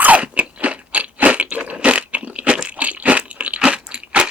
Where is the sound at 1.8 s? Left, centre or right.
Right.